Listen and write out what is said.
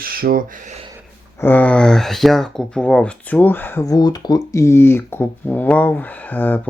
Що я купував цю вудку і купував.